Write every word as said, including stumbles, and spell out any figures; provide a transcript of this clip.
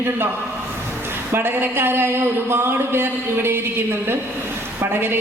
ഉണ്ടോ? വടകരക്കാരായ ഒരുപാട് പേർ ഇവിടെ ഇരിക്കുന്നുണ്ട്. വടകര.